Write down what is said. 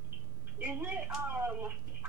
Is it?